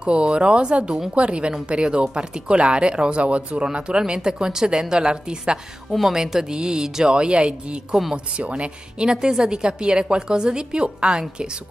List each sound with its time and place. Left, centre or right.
0.0 s speech: right
5.9 s speech: centre
6.1 s speech: centre
7.9 s speech: centre
8.4 s speech: right
9.1 s speech: centre